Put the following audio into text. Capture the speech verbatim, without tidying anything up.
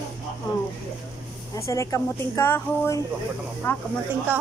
Oh. Nasa sila kamuting kahoy. Ha, kamuting kahoy.